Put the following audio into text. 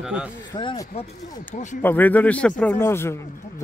Stojane, Pa videli ste prognozu.